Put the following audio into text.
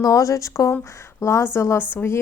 Ножичком лазила свої.